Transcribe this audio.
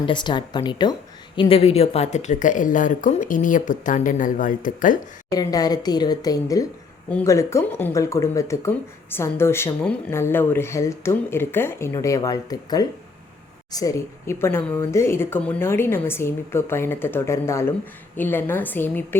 Start பண்ணிட்டோம். இந்த video பார்த்துட்ருக்க எல்லாருக்கும் இனிய புத்தாண்டு நல்வாழ்த்துக்கள். 2025இல் உங்களுக்கும் உங்கள் குடும்பத்துக்கும் சந்தோஷமும் நல்ல ஒரு ஹெல்த்தும் இருக்க என்னுடைய வாழ்த்துக்கள். சரி, இப்போ நம்ம வந்து இதுக்கு முன்னாடி நம்ம சேமிப்பு பயணத்தை தொடர்ந்தாலும் இல்லைன்னா சேமிப்பே.